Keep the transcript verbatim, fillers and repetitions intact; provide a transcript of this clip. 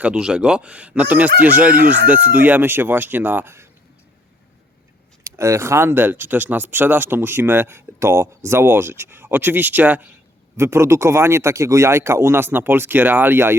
Dużego. Natomiast jeżeli już zdecydujemy się właśnie na handel, czy też na sprzedaż, to musimy to założyć. Oczywiście wyprodukowanie takiego jajka u nas na polskie realia.